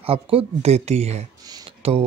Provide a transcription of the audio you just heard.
आपको देती है। तो।